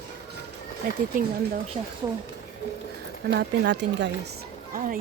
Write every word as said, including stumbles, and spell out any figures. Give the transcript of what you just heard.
May titingnan daw siya. So, hanapin natin, guys. Ah,